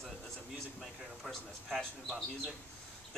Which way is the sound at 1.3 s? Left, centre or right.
Centre.